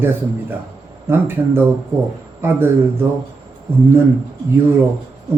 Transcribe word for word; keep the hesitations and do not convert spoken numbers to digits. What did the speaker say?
됐습니다. 남편도 없고 아들도 없는 이유로.